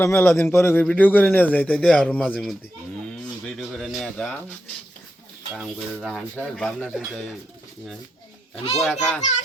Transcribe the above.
মেলা দিন পরে ভিডিও করে নিয়ে যাই, তাই দেয় আর মাঝে মধ্যে। ভিডিও করে নিয়ে যাও, কাম করে রাহান স্যার ভাবনা চিন্তা বয়া খা।